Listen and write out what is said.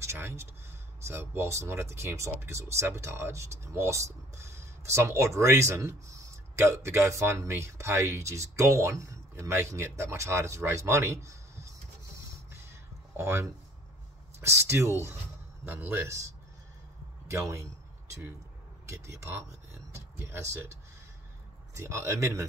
Changed. So whilst I'm not at the campsite because it was sabotaged, and whilst for some odd reason the GoFundMe page is gone and making it that much harder to raise money, I'm still nonetheless going to get the apartment. And yeah, as said, the minimum.